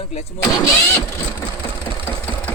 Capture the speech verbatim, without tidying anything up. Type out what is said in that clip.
Clutch.